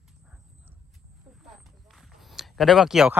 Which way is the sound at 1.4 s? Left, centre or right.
Centre.